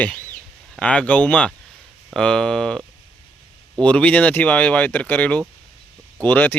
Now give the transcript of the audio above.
આ ઘઉંમાં ઓરવીને નથી વાવેતર કરેલું, કોરાથી.